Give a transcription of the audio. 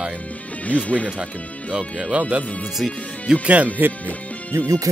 And use wing attack and okay, well, that's, see, you can hit me. You can.